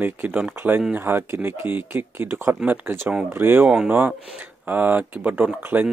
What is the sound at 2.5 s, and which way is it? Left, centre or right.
Speech, centre.